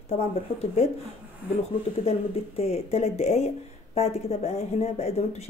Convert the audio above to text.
طبعا بنحط البيض بنخلطه كده لمدة 3 دقايق. بعد كده بقى هنا بقى زي ما أنتم.